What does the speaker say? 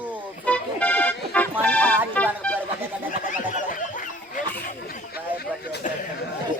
மணி ஆட்டுவானுங்க பாரு, கட கட கட கட கட.